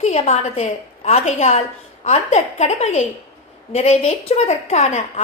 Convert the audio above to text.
முக்கியமானது. ஆகையால் அந்த கடமையை நிறைவேற்றுவதற்கான